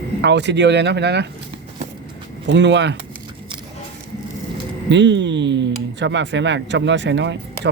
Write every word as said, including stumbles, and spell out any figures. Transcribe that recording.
เอาทีเดียวเลยนะพี่น้องนะ ผงนัว นี่ ชอบมากใส่มาก ชอบน้อยใส่น้อยชอบ